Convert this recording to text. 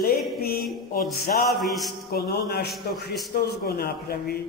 Слепи од завист кон она што Христос го направи.